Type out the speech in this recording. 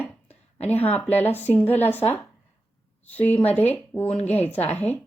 आणि हा आपल्याला सिंगल असा सुईमध्ये ओवून घ्यायचा आहे.